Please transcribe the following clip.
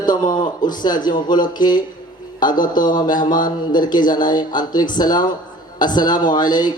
তম উরসে আজিম উপলক্ষে আগত মেহমানদেরকে জানাই আন্তরিক সালাম। আসসালামু আলাইকুম।